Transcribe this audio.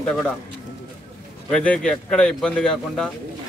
కూడా ప్రజలకి ఎక్కడ ఇబ్బంది కాకుండా.